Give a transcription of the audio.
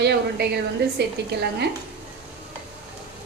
உருண்டைகள் வந்து சேர்த்திக்கலாங்க.